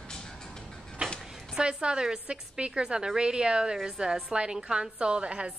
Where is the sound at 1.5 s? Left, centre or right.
Right.